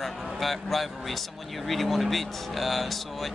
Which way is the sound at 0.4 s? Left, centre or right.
Centre.